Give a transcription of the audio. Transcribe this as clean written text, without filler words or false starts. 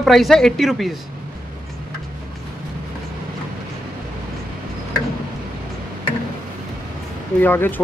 Price है 80 rupees. तो ये आगे।